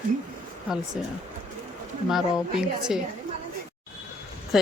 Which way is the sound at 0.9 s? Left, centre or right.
Centre.